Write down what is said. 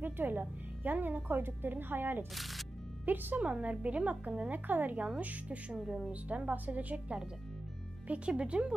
Videoyla yan yana koyduklarını hayal edin. Bir zamanlar bilim hakkında ne kadar yanlış düşündüğümüzden bahsedeceklerdi. Peki bütün bu